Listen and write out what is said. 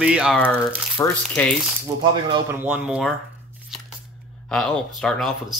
Be our first case. We're probably going to open one more. Oh, starting off with a